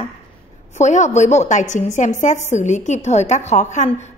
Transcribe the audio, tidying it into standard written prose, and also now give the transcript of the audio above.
Phối hợp với Bộ Tài chính xem xét xử lý kịp thời các khó khăn.